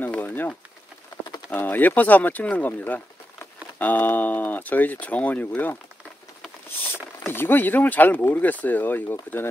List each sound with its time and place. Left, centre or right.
0.0 s speech: left
1.5 s speech: left
7.2 s speech: left